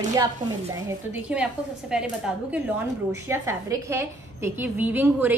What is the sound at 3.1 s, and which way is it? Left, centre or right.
A woman's voice, centre.